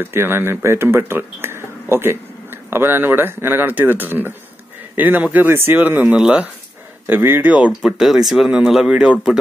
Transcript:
ചെയ്യണം ഏറ്റവും better. Okay, അപ്പോൾ ഞാനിവിടെ ഇങ്ങനെ കണക്ട് ചെയ്തിട്ടുണ്ട്. ഇനി നമുക്ക് റിസീവറിൽ നിന്നുള്ള വീഡിയോ ഔട്ട്പുട്ട്.